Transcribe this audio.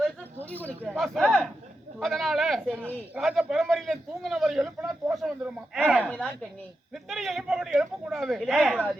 தூங்கி குடிக்கிறேன். அதனால சரி. ராஜ பரம்பரையில தூங்குனவர் எழுப்புனா தோஷம் வந்துருமா? உண்மைதான் கண்ணி. நித்திரை எழுப்பபடி எழுப்பக்கூடாது. எழுப்பக்கூடாது.